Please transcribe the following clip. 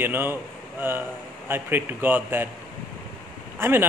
I prayed to God that, I mean,